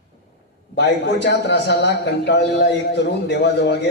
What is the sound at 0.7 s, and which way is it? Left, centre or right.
A man's voice, left.